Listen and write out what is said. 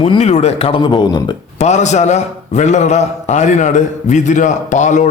മുന്നിലൂടെ കടന്നു പോകുന്നുണ്ട്. പാറശാല, വെള്ളറട, ആര്യനാട്, വിതുര, പാലോട്.